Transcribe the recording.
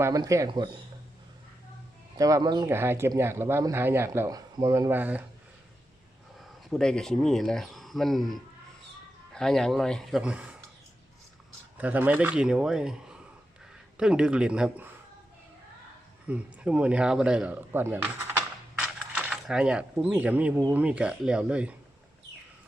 ว่ามันแพงโพด แต่ว่ามันก็หาเก็บยากแล้วว่ามันหายากแล้วบ่แม่นว่า ผู้ใดก็สิมีนะ มันหายากหน่อยช่วงนี้ ถ้าสมัยตะกี้นี่โอ้ย เทิงดึกเล่นครับ ซุมื้อนี้หาบ่ได้แล้วก้อนแบบนี้ หายากผู้มีก็มีผู้บ่มีก็แล้วเลย